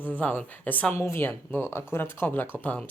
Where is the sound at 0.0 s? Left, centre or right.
Left.